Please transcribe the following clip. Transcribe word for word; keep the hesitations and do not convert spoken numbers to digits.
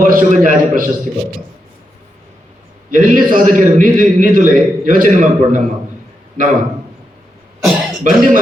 ವರ್ಷಕ್ಕೊಂದು ಆಜಿ ಪ್ರಶಸ್ತಿ ಕೊಟ್ಟ. ಎಲ್ಲಿ ಸಾಧಕರು ನೀತು ನೀತುಲೆ ಯೋಚನೆ ಮಾಡ್ಕೊಂಡು ನಮ್ಮ ನಮ್ಮ ಬಂಡಿ.